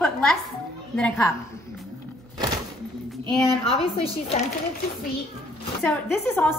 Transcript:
Put less than a cup. And obviously she's sensitive to sweet. So this is also